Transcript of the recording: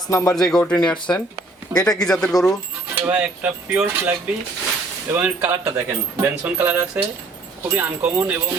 Number যে গরুটি নিয়ে আসছেন, এটা কি জাতের গরু? ভাই একটা পিওর ফ্লেকভি এবং এর কালারটা দেখেন বেনসন কালার আছে, খুবই আনকমন এবং।